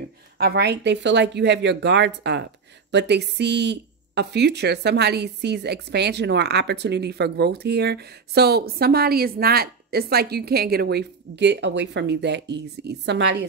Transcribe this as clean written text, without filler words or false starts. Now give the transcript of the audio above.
All right. They feel like you have your guards up, but they see a future. Somebody sees expansion or opportunity for growth here. So somebody is not, it's like you can't get away from me that easy. Somebody is